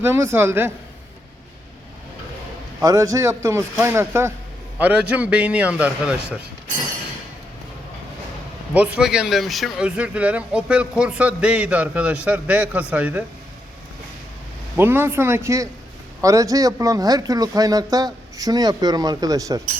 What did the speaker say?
Halde araca yaptığımız kaynakta aracın beyni yandı arkadaşlar. Volkswagen demişim, özür dilerim. Opel Corsa D'ydi arkadaşlar. D kasaydı. Bundan sonraki araca yapılan her türlü kaynakta şunu yapıyorum arkadaşlar.